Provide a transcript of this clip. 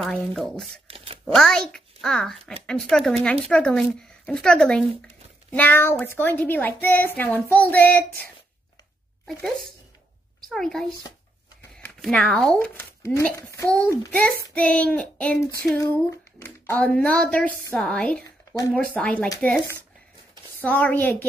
Triangles. Like, I'm struggling, I'm struggling, I'm struggling. Now it's going to be like this. Now unfold it. Like this. Sorry, guys. Now, fold this thing into another side. One more side like this. Sorry again.